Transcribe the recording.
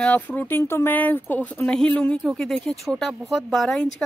Fruiting तो मैं नहीं लूँगी क्योंकि देखिए छोटा बहुत 12 इंच का।